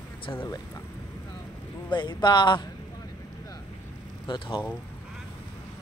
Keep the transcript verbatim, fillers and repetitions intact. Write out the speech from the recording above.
它的尾巴，尾巴和头。